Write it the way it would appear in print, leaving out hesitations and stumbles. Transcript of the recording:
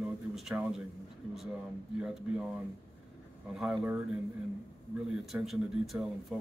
It was challenging. It was you had to be on high alert and really attention to detail and focus.